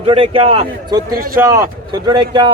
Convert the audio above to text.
14 টাকা, 3600, 14 টাকা।